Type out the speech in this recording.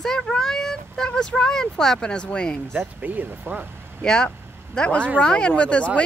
Is that Ryan? That was Ryan flapping his wings. That's B in the front. Yep. That was Ryan with his